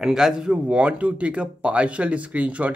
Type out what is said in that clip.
And guys, if you want to take a partial screenshot